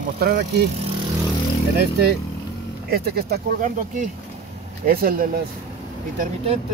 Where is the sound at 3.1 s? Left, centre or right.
Right.